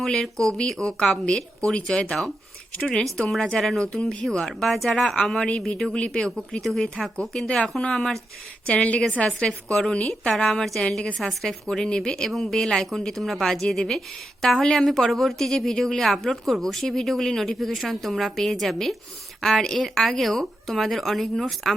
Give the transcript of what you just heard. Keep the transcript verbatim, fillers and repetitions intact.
কবি ও কাব্যের পরিচয় দাও। স্টুডেন্টস, তোমরা যারা নতুন ভিউয়ার বা যারা আমার এই ভিডিওগুলি পেয়ে উপকৃত হয়ে থাকো কিন্তু এখনও আমার চ্যানেলটিকে সাবস্ক্রাইব করোনি, তারা আমার চ্যানেলটিকে সাবস্ক্রাইব করে নেবে এবং বেল আইকনটি তোমরা বাজিয়ে দেবে। তাহলে আমি পরবর্তী যে ভিডিওগুলি আপলোড করব, সেই ভিডিওগুলি নোটিফিকেশন তোমরা পেয়ে যাবে। আর এর আগেও তোমাদের অনেক নোটস।